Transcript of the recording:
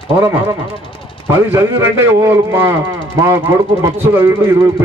అవునమ్మా, 10 చదివినంటే మా కొడుకు మస్తు చదివిండు, 20.